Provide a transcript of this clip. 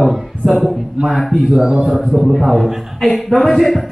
Mati sudah kalau 120 tahun. Eh, nama je.